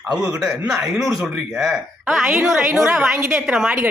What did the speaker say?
அவங்க கிட்ட என்ன 500 சொல்றீங்க? அவன் 500 500 வாங்கிட்டே எத்தனை மாடி.